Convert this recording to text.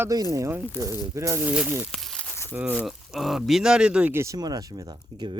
있네요. 그래가지고 여기 미나리도 이렇게 심어놨습니다. 이게.